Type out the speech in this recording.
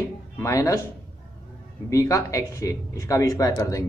Minus B का x, इसका भी स्क्वायर कर देंगे।